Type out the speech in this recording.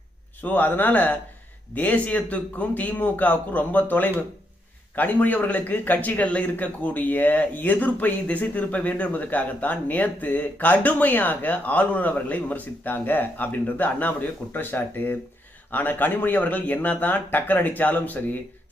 So அதனால தேசியத்துக்கும் திமுகவுக்கும் ரொம்ப தொலைவு. கனிமொழி அவர்களுக்கு கட்சிகளில் இருக்கக்கூடிய எதிர்ப்பை திசை திருப்ப வேண்டும் என்பதற்காகத்தான் நேத்து கடுமையாக ஆளுநர் அவர்களை விமர்சித்தாங்க அப்படின்றது அண்ணாமலைய குற்றச்சாட்டு. ஆனா கனிமொழி அவர்கள் என்னதான் டக்கர் அடிச்சாலும் சரி,